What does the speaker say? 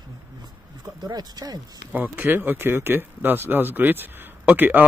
You've got the right to change. Okay. That's great. Okay.